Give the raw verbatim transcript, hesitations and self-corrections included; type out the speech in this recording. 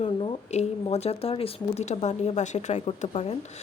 জন্য এই মজাদার স্মুদিটা বানিয়ে বাসায় ট্রাই করতে পারেন।